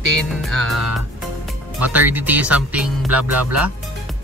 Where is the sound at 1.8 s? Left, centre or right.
Centre.